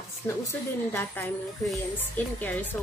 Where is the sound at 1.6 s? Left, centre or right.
Centre.